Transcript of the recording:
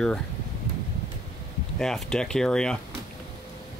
Your aft deck area.